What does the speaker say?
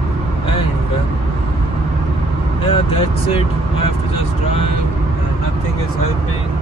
And yeah, that's it. I have to just drive and nothing is helping.